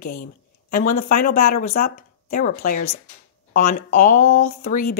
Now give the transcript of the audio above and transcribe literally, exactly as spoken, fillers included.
Game, and when the final batter was up, there were players on all three.